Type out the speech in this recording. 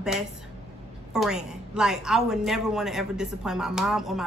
Best friend. Like, I would never want to ever disappoint my mom or my